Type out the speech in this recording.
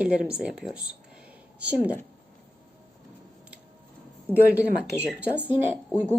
Ellerimize yapıyoruz. Şimdi gölgeli makyaj yapacağız. Yine uygun.